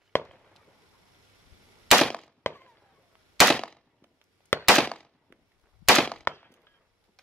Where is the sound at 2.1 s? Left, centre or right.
Centre.